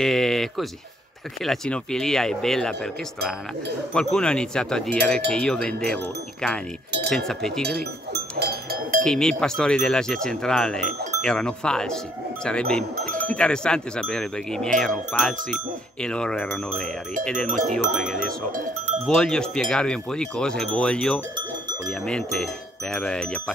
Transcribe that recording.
E così, perché la cinofilia è bella perché è strana, qualcuno ha iniziato a dire che io vendevo i cani senza pedigree, che i miei pastori dell'Asia centrale erano falsi. Sarebbe interessante sapere perché i miei erano falsi e loro erano veri, ed è il motivo perché adesso voglio spiegarvi un po' di cose e voglio, ovviamente per gli appassionati.